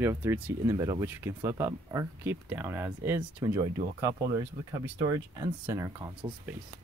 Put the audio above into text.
We have a third seat in the middle, which you can flip up or keep down as is to enjoy dual cup holders with cubby storage and center console space.